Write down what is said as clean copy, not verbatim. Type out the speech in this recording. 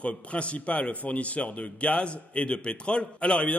Principal fournisseur de gaz et de pétrole. Alors évidemment,